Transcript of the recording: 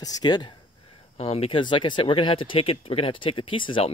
The skid, because like I said, we're gonna have to take it. We're gonna have to take the pieces out.